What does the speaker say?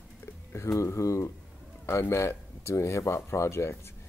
Who I met doing a hip hop project.